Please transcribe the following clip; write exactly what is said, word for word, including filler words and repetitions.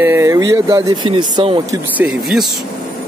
É, eu ia dar a definição aqui do serviço.